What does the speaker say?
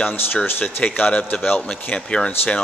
Youngsters to take out of development camp here in San